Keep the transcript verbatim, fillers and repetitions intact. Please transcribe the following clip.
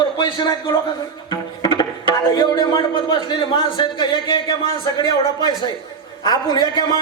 पैसे नाहीत का लोकांकडे? आता एवढे मंडपात बसलेले माणसं आहेत का, एका एका माणसाकडे एवढा पैसा आहे? आपण एका.